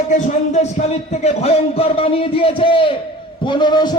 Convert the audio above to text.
সন্দেশখালির থেকে ভয়ঙ্কর বানিয়ে দিয়েছে। 1500।